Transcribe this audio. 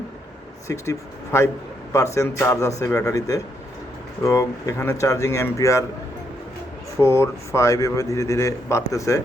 65% charge আছে ব্যাটারিতে এবং এখানে চার্জিং অ্যাম্পিয়ার 4, 5 এভাবে ধীরে ধীরে বাড়তেছে।